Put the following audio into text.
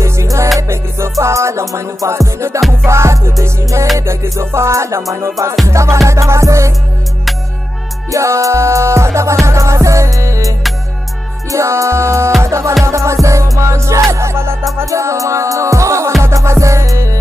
Desse rap que só fala, mas não faz. Eu tamo farto desse rap que só fala, mas não faz. Tava lá, tava assim. Yeah, tava lá, tava assim. Yeah, tava lá, tava assim. Tava lá, tava assim. Tava lá, tava assim.